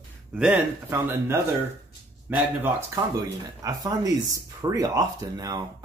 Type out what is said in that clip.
Then I found another Magnavox combo unit. I find these pretty often now.